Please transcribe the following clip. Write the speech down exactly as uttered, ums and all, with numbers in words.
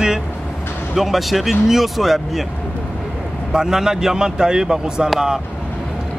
Donc bachéri nyonso ya bien, banana diamanta ye bakozala.